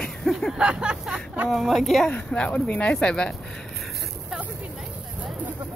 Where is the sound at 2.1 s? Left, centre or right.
Left.